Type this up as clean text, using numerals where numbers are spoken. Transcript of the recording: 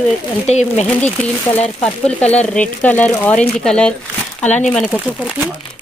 అంటే mehndi green colour, purple colour, red colour, orange colour, అలానే మనకు వచ్చేసరికి.